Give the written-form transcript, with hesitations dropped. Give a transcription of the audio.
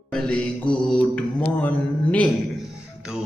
Good morning. તો.